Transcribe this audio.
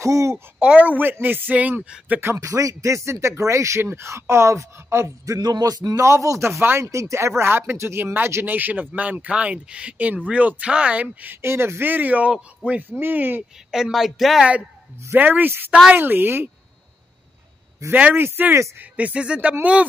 Who are witnessing the complete disintegration of the most novel divine thing to ever happen to the imagination of mankind in real time in a video with me and my dad, very styly, very serious. This isn't a movie.